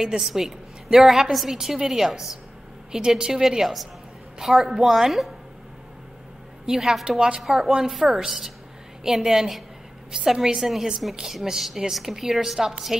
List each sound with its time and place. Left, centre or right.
0.2 s a woman's voice: centre
6.6 s a woman's voice: centre